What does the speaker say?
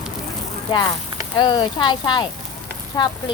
จ้ะเออ ใช่ใช่ ชอบกลิ่น